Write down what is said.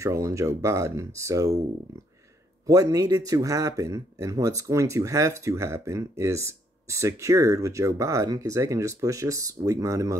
Trolling Joe Biden. So what needed to happen and what's going to have to happen is secured with Joe Biden, because they can just push this weak-minded